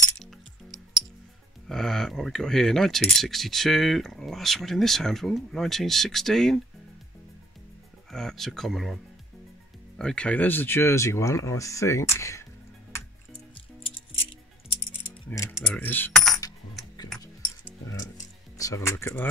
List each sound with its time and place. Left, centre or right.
1.7 s speech: centre
8.1 s speech: centre
15.2 s speech: centre
15.5 s coin: centre
17.8 s music: centre